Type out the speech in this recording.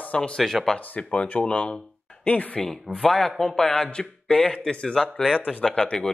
Seja participante ou não. Enfim, vai acompanhar de perto esses atletas da categoria.